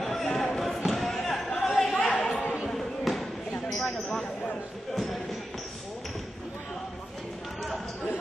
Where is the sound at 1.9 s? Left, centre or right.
Left.